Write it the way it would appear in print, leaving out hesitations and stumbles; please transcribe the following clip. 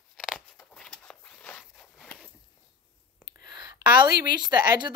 Ollie reached the edge of